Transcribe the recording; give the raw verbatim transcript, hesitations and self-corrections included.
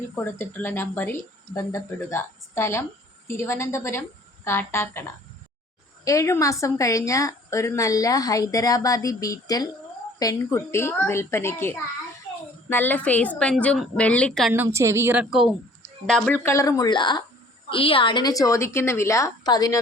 കൊടുത്തിട്ടുള്ള നമ്പറിൽ ബന്ധപ്പെടുക. സ്ഥലം തിരുവനന്തപുരം കാട്ടാക്കട. ഏഴു മാസം കഴിഞ്ഞ ഒരു നല്ല ഹൈദരാബാദി ബീറ്റൽ പെൺകുട്ടി വിൽപ്പനയ്ക്ക്. നല്ല ഫേസ് പഞ്ചും വെള്ളിക്കണ്ണും ചെവിയിറക്കവും ഡബിൾ കളറുമുള്ള ഈ ആടിന് ചോദിക്കുന്ന വില പതിനൊന്ന്.